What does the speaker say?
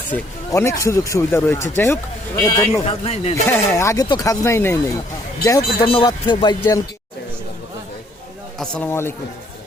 অনেক সুযোগ সুবিধা রয়েছে। যাই হোক, ধন্যবাদ। হ্যাঁ, আগে তো খাজনাই নেই। যাই হোক, ধন্যবাদ ভাইজানকে। আসসালামু আলাইকুম।